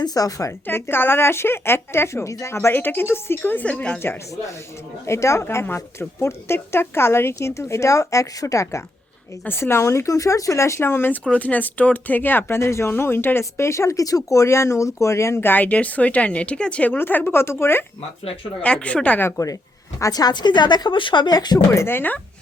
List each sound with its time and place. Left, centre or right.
0.0 s speech: left
0.7 s speech: left; by 4.0 s centre
5.0 s speech: left
11.2 s speech: centre
18.6 s a woman's voice: centre
20.0 s speech: left
21.7 s speech: left